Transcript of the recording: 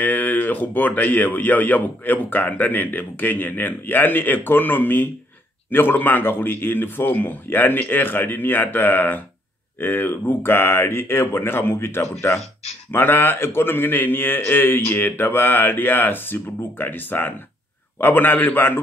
Khuborder ye Ebukanda nende Ebukenya eneno. Yani economy nikhulomanga khuli informal, yani ekhali ni ata lukali ebonekha mubitabu ta. Mala economy ngene niye eyeta bali asi lukali sana. Wabona abele bandu.